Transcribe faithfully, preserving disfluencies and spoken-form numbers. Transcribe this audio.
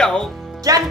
Trên.